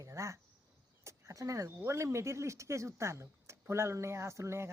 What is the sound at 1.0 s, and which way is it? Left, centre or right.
Speech, right.